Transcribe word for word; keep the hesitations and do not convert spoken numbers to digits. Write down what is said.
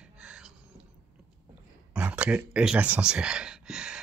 L'entrée et l'ascenseur.